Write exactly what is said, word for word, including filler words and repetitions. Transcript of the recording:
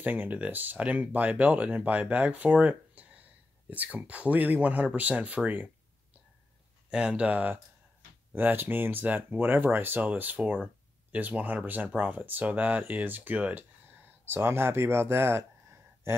Into this. I didn't buy a belt, I didn't buy a bag for it. It's completely one hundred percent free. And uh, that means that whatever I sell this for is one hundred percent profit. So that is good. So I'm happy about that.